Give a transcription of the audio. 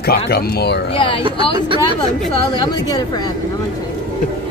Kakamora. Yeah, you always grab them. So I was like, I'm gonna get it for Evan. I'm gonna check.